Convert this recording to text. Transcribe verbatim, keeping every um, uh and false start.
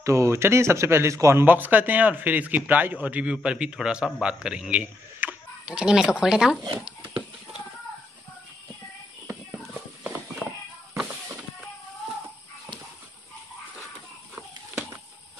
तो चलिए सबसे पहले इसको अनबॉक्स करते हैं और फिर इसकी प्राइस और रिव्यू पर भी थोड़ा सा बात करेंगे। तो चलिए मैं इसको खोल देता हूँ।